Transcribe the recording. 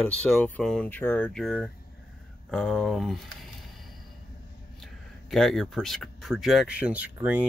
Got a cell phone charger. Got your projection screen.